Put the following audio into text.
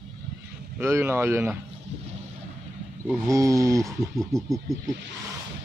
Mira, hay una ballena.